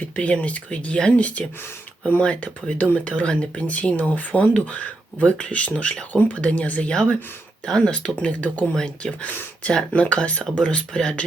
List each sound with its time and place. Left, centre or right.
0.2 s speech: left
8.7 s speech: centre